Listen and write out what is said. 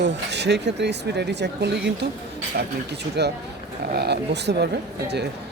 সেই ক্ষেত্রে speed ID check করলেই কিন্তু আপনি কিছুটা বুঝতে পারবেন যে।